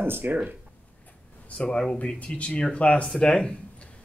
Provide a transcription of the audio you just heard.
Of scary. So I will be teaching your class today.